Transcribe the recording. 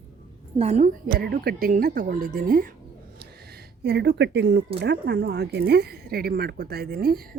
ನಾನು ಎರಡು ಕಟ್ಟಿಂಗ್ನ ತೊಗೊಂಡಿದ್ದೀನಿ. ಎರಡು ಕಟ್ಟಿಂಗ್ನು ಕೂಡ ನಾನು ಹಾಗೇ ರೆಡಿ ಮಾಡ್ಕೋತಾ ಇದ್ದೀನಿ.